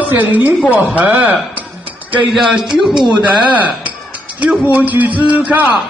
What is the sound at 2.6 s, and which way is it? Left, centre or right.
Speech, centre.